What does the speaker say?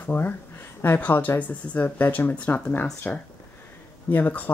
Floor. And I apologize, this is a bedroom, it's not the master. You have a closet.